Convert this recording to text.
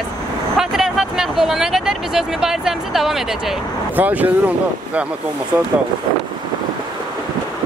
Patriarxat məhv olana qədər biz öz mübarizəmizi davam edəcəyik. Xahiş edir onda zəhmət olmasa dağılsın.